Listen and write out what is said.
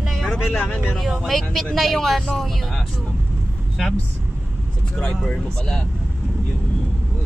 Pero kailangan meron kang 100 Mahigpit na yung likers ano, YouTube. pataas, no? Subs? Subscriber mo pala. Yung